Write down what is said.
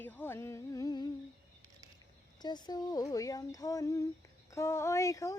หน จะสู้ยอมทน คอยเขา